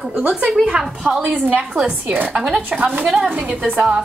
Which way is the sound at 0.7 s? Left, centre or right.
Centre.